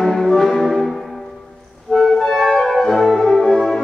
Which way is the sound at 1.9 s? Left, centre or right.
Centre.